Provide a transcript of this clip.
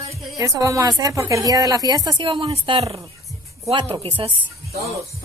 Eso vamos a hacer porque el día de la fiesta sí vamos a estar 4 quizás. Todos.